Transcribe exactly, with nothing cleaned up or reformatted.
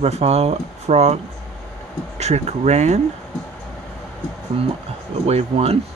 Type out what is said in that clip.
Frog Trick Ran from Wave one.